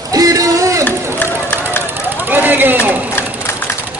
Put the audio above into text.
이는 만약에.